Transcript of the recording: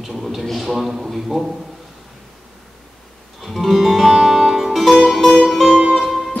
개인적으로 되게 좋아하는 곡이고.